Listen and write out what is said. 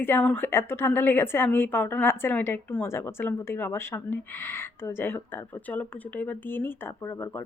আমার এত ঠান্ডা লেগেছে, আমি এই পাউডার নাচছিলাম, এটা একটু মজা করছিলাম প্রতীক বাবার সামনে। তো যাই হোক, তারপর চলো পুজোটা এবার দিয়ে নিই, তারপর আবার গল্প।